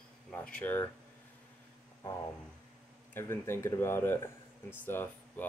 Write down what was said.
I'm not sure. I've been thinking about it and stuff, but.